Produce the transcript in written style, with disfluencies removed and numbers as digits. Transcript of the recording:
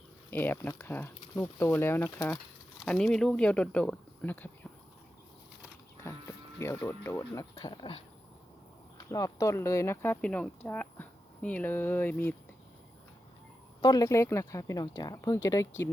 แอบนะคะ ลูกโตแล้วนะคะ อันนี้มีลูกเดียวโดดๆนะคะพี่น้อง ค่ะลูกเดียวโดดๆนะคะ รอบต้นเลยนะคะ พี่น้องจ้า นี่เลยมี ต้นเล็กๆนะคะ พี่น้องจ้าเพิ่งจะได้กิน